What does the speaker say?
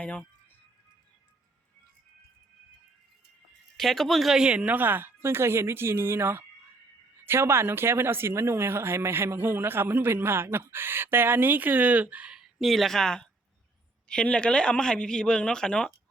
เนาะ แขก็เพิ่งเคยเห็นเนาะค่ะ เพิ่งเคยเห็นวิธีนี้เนาะ แถวบ้านน้องแขเพิ่นเอาสินมานุ่งให้หมากฮุ่งเนาะค่ะ มันเป็นหมากเนาะ แต่อันนี้คือนี่แหละค่ะ เห็นแล้วก็เลยเอามาให้พี่ๆเบิ่งเนาะค่ะเนาะ